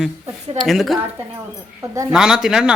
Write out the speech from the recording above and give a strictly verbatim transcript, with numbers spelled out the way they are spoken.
ఎందుకు? ఆడుతూనే ఉన్నారు. వద్దన్న. నాన్న తినడు.